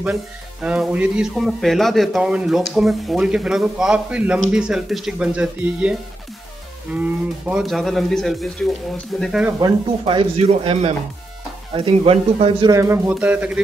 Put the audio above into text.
और यदि इसको मैं फैला देता हूँ, इन लॉक को मैं खोल के फैला तो काफ़ी लंबी सेल्फी स्टिक बन जाती है ये, बहुत ज़्यादा लंबी सेल्फी स्टिक। और उसमें देखा है 1250 mm, I think 1250 mm होता है।